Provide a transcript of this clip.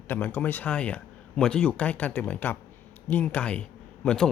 แต่มันก็ไม่ใช่อ่ะ เหมือนจะอยู่ใกล้กันแต่เหมือนกับยิ่งไกล เหมือนส่ง